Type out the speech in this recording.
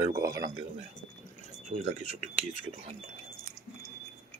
れるかわからんけどね。それだけちょっと気ぃつけとかんと。